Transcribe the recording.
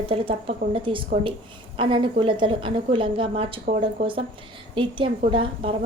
తప్పకుండా తీసుకోండి. అననుకూలతలు అనుకూలంగా మార్చుకోవడం కోసం నిత్యం కూడా.